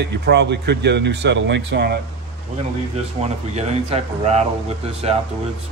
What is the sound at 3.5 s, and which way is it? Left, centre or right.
Speech, centre.